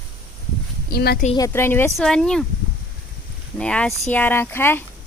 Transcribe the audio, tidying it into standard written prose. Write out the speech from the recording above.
એમાંથી હે ત્રણ વેસવાની ને આ શિયાળા ખાય.